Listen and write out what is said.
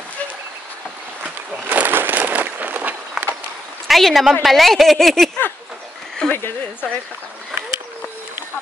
Ayun naman pala eh. Oh my God, sorry pa tayo.